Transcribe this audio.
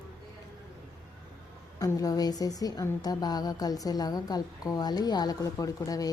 అందులో వేసేసి అంతా బాగా కలిసేలాగా కలుపుకోవాలి. యాలకుల పొడి కూడా.